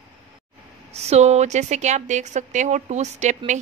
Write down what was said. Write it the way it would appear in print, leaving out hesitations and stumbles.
सो जैसे कि आप देख सकते हो 2 स्टेप में।